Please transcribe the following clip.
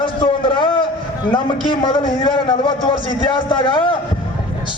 ಅಂದ್ರ ನಮ್ಕಿ ಮೊದಲು ಹಿರಿಯರ 40 ವರ್ಷ ಇತಿಹಾಸದಾಗ.